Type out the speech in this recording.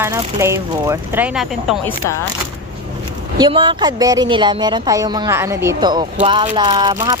Ano flavor? Try natin tong isa. Yung mga Cadbury nila, meron tayong mga ano dito, oh, koala, mga